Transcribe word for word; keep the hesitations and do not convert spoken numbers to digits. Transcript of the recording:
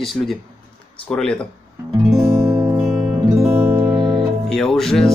Люди, скоро лето. Я уже.